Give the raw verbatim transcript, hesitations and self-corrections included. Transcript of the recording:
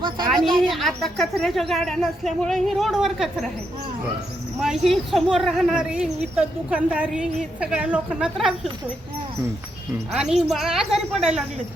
आणि आता कचऱ्याच्या गाड्या नसल्यामुळे ही रोडवर कचरा आहे. मग ही समोर राहणारी, इथं दुकानदारी, ही सगळ्या लोकांना त्रास होतोय आणि मग आजारी पडायला लागले.